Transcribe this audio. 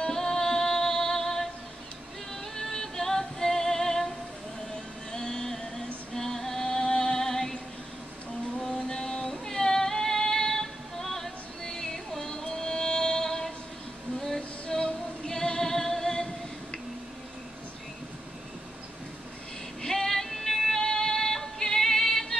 Through the perilous fight, o'er the ramparts we watched were so gallantly streaming, and rockets.